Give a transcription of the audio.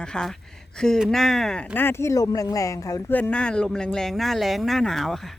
นะคะ คือหน้าที่ลมแรงๆค่ะเพื่อนๆหน้าลมแรงๆหน้าแล้งหน้าหนาวอะค่ะ